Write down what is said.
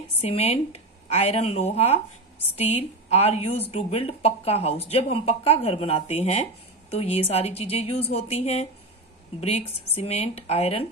Cement, iron लोहा, steel are use to build pucca house. जब हम पक्का घर बनाते हैं तो ये सारी चीजें यूज होती हैं, BRICS, cement, iron.